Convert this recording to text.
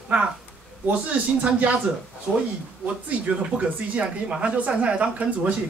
那我是新参加者，所以我自己觉得很不可思议，竟然可以马上就站上来当坑主，而且。